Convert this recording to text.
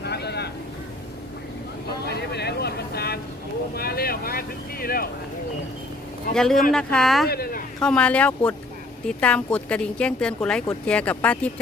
อย่าลืมนะคะ เข้ามาแล้วกดติดตามกดกระดิ่งแจ้งเตือนกดไลค์กดแชร์กับป้าทิพย์